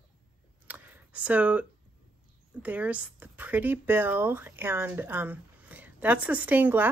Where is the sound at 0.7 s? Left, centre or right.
Centre.